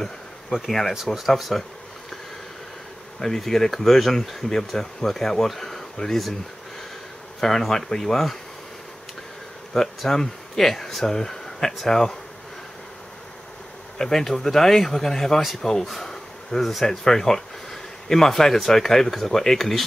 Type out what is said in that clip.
Working out that sort of stuff, so maybe if you get a conversion you'll be able to work out what it is in Fahrenheit where you are. But yeah, so that's our event of the day. We're going to have icy poles. As I said, it's very hot. In my flat it's okay because I've got air conditioning.